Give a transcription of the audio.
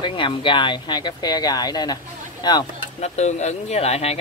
Cái ngầm gài, hai cái phe gài ở đây nè, thấy không? Nó tương ứng với lại hai cái.